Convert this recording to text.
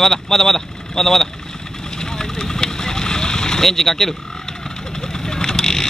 まだまだまだまだまだ。エンジンかける。